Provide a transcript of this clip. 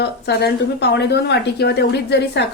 साधारण तुम्ही 1.75 वाटी किंवा तेवढीच जरी साखर.